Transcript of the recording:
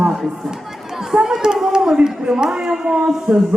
Саме тому ми відкриваємо сезон.